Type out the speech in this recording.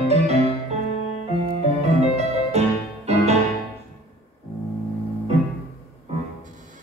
(no speech)